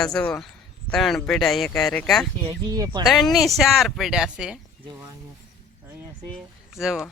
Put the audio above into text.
જુઓ, ત્રણ પડ્યા એક હારે કા? પછી હજી એ પણ. ત્રણ ની ચાર પડ્યા છે. જો અહીંયા છે. જુઓ.